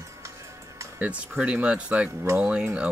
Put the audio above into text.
It's pretty much like rolling a